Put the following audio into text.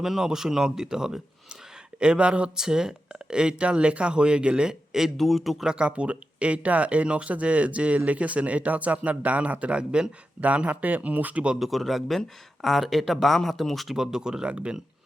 না, অবশ্যই নখ দিতে হবে। এবার হচ্ছে এইটা লেখা হয়ে গেলে এই দুই টুকরা কাপড়, এইটা এই নকশা যে যে লিখেছেন এটা হচ্ছে আপনার ডান হাতে রাখবেন, ডান হাতে মুষ্টিবদ্ধ করে রাখবেন, আর এটা বাম হাতে মুষ্টিবদ্ধ করে রাখবেন।